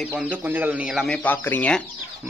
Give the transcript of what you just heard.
இப்போ வந்து குஞ்சுகள் நீங்கள் எல்லாமே பார்க்குறீங்க.